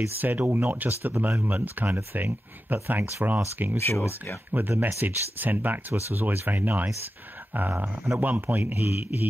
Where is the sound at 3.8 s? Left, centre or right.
Left.